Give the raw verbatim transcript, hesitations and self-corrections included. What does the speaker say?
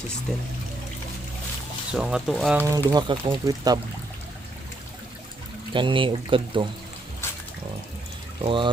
System. So ang ato ang duha ka concrete tub kani ug kadto. Oh. So ang